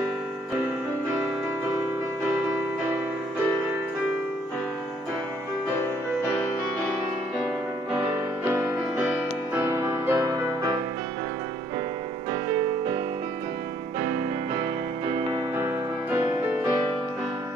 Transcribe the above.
(no speech)